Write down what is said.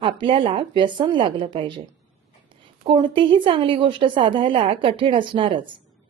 आपल्याला व्यसन लागलं पाहिजे. कोणतीही चांगली गोष्ट साधायला कठीण असणारच.